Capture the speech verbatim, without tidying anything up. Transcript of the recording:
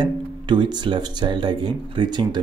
To its left child again, reaching the